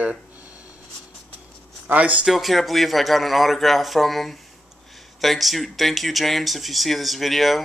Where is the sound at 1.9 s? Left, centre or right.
Right.